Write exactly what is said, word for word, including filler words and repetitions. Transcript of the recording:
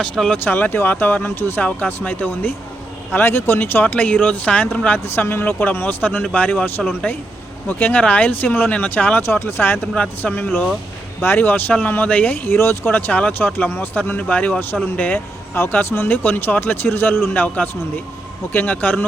రాష్ట్రాల్లో చల్లటి వాతావరణం చూసే అవకాశం అయితే ఉంది. అలాగే కొన్ని చోట్ల ఈరోజు సాయంత్రం రాత్రి సమయంలో కూడా మోస్తరు నుండి భారీ వర్షాలు ఉంటాయి. ముఖ్యంగా రాయలసీమలో నిన్న చాలా చోట్ల సాయంత్రం రాత్రి సమయంలో భారీ వర్షాలు నమోదయ్యాయి. ఈరోజు కూడా చాలా చోట్ల మోస్తరు నుండి భారీ వర్షాలు ఉండే అవకాశం ఉంది. కొన్ని చోట్ల చిరుజల్లులు ఉండే అవకాశం ఉంది. ముఖ్యంగా కర్నూలు.